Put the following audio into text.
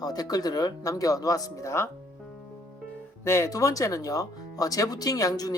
댓글들을 남겨 놓았습니다. 네, 두 번째는요. 재부팅 양준일.